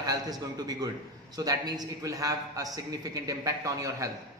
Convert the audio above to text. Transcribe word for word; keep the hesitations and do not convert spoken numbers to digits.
Health is going to be good. So that means it will have a significant impact on your health.